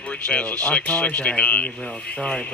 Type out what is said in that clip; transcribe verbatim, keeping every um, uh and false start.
Edwards has a six sixty-nine. Sorry.